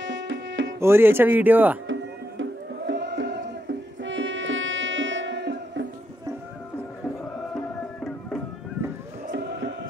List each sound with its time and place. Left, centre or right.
0.0 s music: right
0.7 s speech: centre
2.9 s chant: right
4.0 s music: right
7.5 s music: centre
9.3 s a sound: right